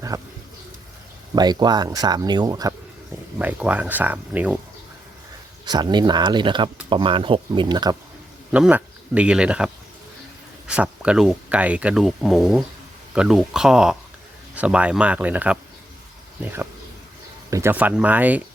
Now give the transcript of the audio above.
นะครับ ใบกว้าง 3 นิ้วครับใบกว้าง 3 นิ้ว สันนี่หนาเลยนะครับ ประมาณ 6 มิลนะครับ น้ำหนักดีเลยนะครับ สับกระดูกไก่กระดูกหมู กระดูกข้อสบายมากเลยนะครับนี่ครับหรือจะฟันไม้